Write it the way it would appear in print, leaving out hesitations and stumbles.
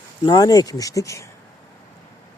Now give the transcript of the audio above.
Nane ekmiştik.